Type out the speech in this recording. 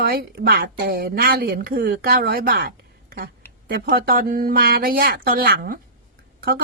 500 บาท แต่หน้าเหรียญคือ 900 บาทค่ะ แต่พอตอนมาระยะตอนหลัง เขาก็